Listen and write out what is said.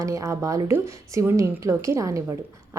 కానీ ఆ బాలుడు శివుణ్ణి ఇంట్లోకి రానివ్వడు.